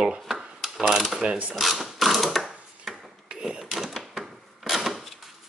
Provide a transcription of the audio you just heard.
Line fence and okay.